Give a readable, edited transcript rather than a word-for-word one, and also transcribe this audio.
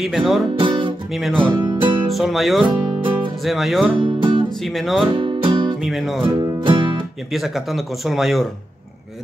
Menor, mi menor, sol mayor, re mayor, si menor, mi menor. Y empieza cantando con sol mayor.